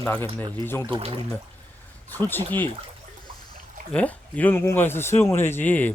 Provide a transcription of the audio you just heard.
나겠네. 이 정도 물이면 솔직히, 예? 이런 공간에서 수영을 해야지.